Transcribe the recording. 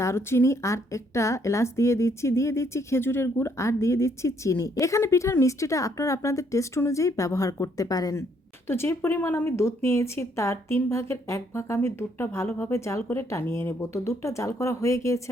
দারুচিনি আর একটা এলাচ দিয়ে দিচ্ছি, দিয়ে দিচ্ছি খেজুরের গুড় আর দিয়ে দিচ্ছি চিনি। এখানে পিঠার মিষ্টিটা আপনারা আপনাদের টেস্ট অনুযায়ী ব্যবহার করতে পারেন। তো যে পরিমাণ আমি দুধ নিয়েছি তার 3 ভাগের 1 ভাগ আমি দুধটা ভালোভাবে জাল করে টানিয়ে নেব। তো দুধটা জাল করা হয়ে গিয়েছে।